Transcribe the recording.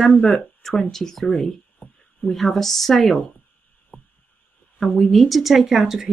December 23, we have a sale, and we need to take out of